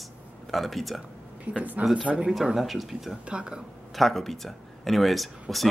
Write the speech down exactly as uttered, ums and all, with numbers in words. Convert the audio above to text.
on the pizza. Was Pizza's not it taco pizza or nachos pizza? Taco. Taco pizza. Anyways, we'll see.